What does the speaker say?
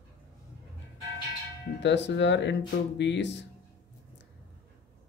10,000 into 20।